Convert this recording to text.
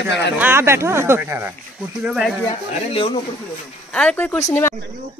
आप बैठो। अरे ले लो कुर्सी। अरे कोई कुर्सी नहीं।